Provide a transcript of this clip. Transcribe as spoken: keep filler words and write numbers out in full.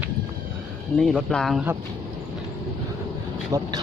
นี่รถรางครับ รถ